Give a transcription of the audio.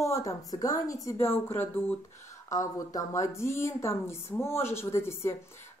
там цыгане тебя украдут, а вот там один, там не сможешь, вот эти все.